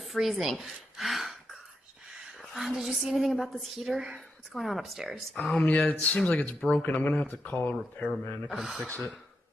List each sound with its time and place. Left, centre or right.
0.0 s speech: centre
2.3 s a woman's voice: centre
5.7 s speech: left
8.5 s a woman's voice: centre